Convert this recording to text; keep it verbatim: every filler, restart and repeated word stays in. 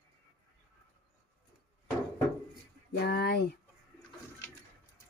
ยาย